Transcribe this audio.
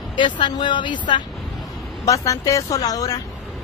Esta nueva vista bastante desoladora.